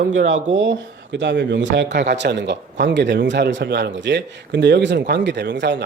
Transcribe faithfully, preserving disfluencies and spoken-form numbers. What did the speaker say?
연결하고 그 다음에 명사 역할 같이 하는 거, 관계 대명사를 설명하는 거지. 근데 여기서는 관계 대명사는.